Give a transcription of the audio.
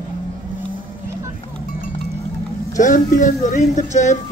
Champion, Rinder-Champion.